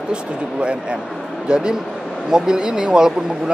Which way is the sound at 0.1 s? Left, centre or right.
Centre.